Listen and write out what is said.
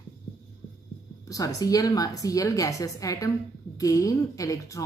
Sorry, Cl gaseous atom gain electron.